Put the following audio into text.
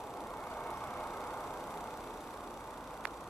(no speech)